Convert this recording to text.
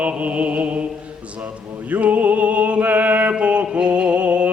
За твою непокору.